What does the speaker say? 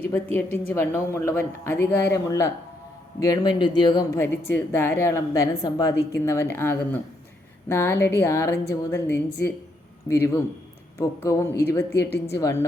28 inch വണ്ണവുമുള്ളവൻ അധികാരമുള്ള government ഉദ്യോഗം ഭരിച്ച് ധാരാളം ധനം സമ്പാദിക്കുന്നവൻ ആകുന്നു. 4 അടി 6 ഇഞ്ച് മുതൽ നെഞ്ച് വിരിവും പൊക്കവും 28 ഇഞ്ച് വണ്ണവും.